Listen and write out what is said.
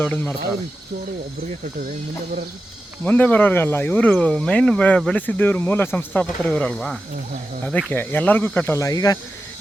ದೊಡ್ಡದು ಮಾಡ್ತಾರೆ. ಇಷ್ಟು ಒಬ್ರಿಗೆ ಕಟ್ಟಿದ್ರೆ ಮುಂದೆ ಬರೋರಿಗೆ? ಮುಂದೆ ಬರೋರಿಗಲ್ಲ, ಇವರು ಮೈನ್ ಬೆಳೆಸಿದ್ದು ಇವರು ಮೂಲ ಸಂಸ್ಥಾಪಕರು ಇವರಲ್ವಾ, ಅದಕ್ಕೆ ಎಲ್ಲರಿಗೂ ಕಟ್ಟಲ್ಲ. ಈಗ.